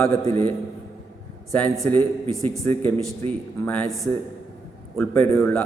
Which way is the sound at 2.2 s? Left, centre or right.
Right.